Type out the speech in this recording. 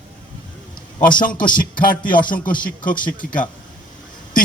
অসংখ্য শিক্ষার্থী, অসংখ্য শিক্ষক শিক্ষিকা।